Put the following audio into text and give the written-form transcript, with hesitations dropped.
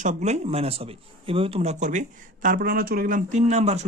সবগুলোই মাইনাস হবে। এভাবে তোমরা করবে। তারপরে আমরা চলে গেলাম 3 নাম্বার।